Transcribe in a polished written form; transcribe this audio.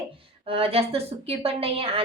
जास्त सुकी पण नाही आहे.